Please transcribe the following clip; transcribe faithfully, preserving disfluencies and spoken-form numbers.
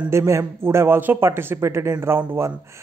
They may have, would have also participated in round one.